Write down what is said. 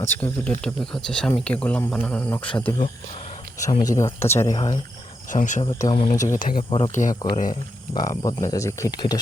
আজকের ভিডিওর টপিক হচ্ছে স্বামীকে গোলাম বানানোর নকশা দিব। স্বামী যদি অত্যাচারী হয়, সংসার প্রতি অমনোযোগী থাকে, পরকীয়া করে বা বদমেজাজি খিটখিটে।